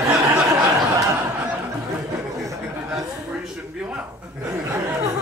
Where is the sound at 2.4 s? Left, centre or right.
Right.